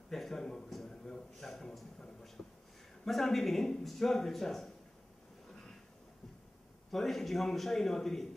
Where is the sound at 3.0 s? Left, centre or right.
Centre.